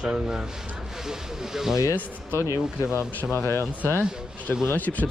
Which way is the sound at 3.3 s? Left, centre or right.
Left.